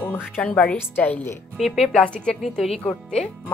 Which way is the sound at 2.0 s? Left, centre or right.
Centre.